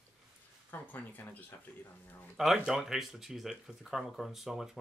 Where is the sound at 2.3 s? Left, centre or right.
Centre.